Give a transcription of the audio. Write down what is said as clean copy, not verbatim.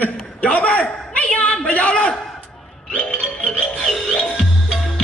ยอมไหม ไม่ยอม ไม่ยอมเลย